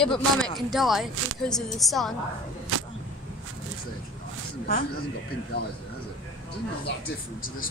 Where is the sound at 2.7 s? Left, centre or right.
Right.